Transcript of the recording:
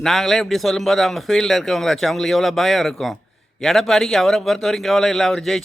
நாங்களே இப்படி சொல்லும்போது அவங்க ஃபீல்டில் இருக்கவங்களாச்சும் அவங்களுக்கு எவ்வளோ பயம் இருக்கும். எடப்பாடிக்கு அவரை பொறுத்த வரைக்கும் கவலை இல்லை, அவர் ஜெயிச்சு.